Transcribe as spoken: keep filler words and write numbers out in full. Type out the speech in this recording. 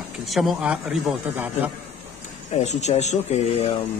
Siamo a Rivolta d'Adda. È successo che um,